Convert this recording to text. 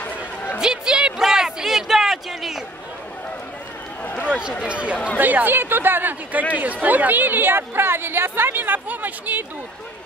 Детей бросили! Да, предатели! Бросили всех. Детей туда какие стоят. Убили и отправили, а сами на помощь не идут.